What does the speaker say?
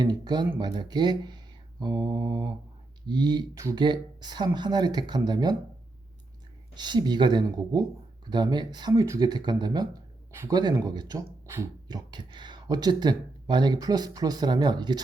그러니까 만약에 2, 2개, 3 하나를 택한다면 12가 되는 거고 그 다음에 3을 2개 택한다면 9가 되는 거겠죠? 9 이렇게. 어쨌든 만약에 플러스 플러스라면 이게.